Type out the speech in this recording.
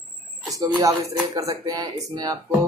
इसको भी आप इस तरह कर सकते हैं। इसमें आपको।